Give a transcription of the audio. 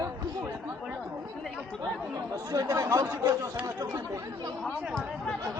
수열 때문에 가운데 지켜줘. 저희가 조금만 돼.